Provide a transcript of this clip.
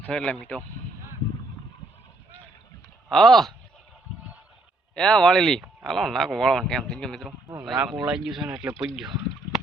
એટલે મીઠો. હા, એ વાળેલી. હાલો, નાકું વાળવાનો ટાઈમ થઈ ગયો મિત્રો. નાકું વળાઈ ગયું છે ને એટલે પડી ગયો.